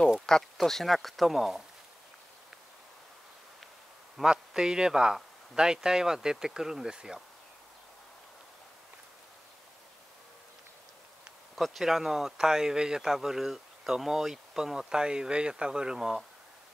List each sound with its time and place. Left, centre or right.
0.3 s speech: centre
4.2 s speech: centre
11.5 s speech: centre